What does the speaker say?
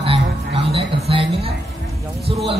ដែរ ចង់តែកន្សែងហ្នឹងស្រួល។